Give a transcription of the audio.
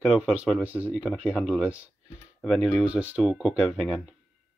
Get out first while this is, you can actually handle this. And then you'll use this to cook everything in.